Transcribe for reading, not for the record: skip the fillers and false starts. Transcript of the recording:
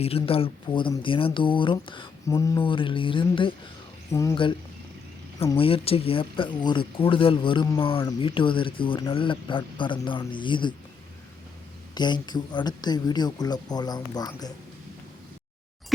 இருந்தால் போதும். தினந்தோறும் 300இலிருந்து உங்கள் முயற்சிக்கு ஏற்ப ஒரு கூடுதல் வருமானம் ஈட்டுவதற்கு ஒரு நல்ல பிளாட்ஃபார்ம் தான் இது. Thank you. அடுத்த வீடியோக்குள்ளே போகலாம் வாங்க.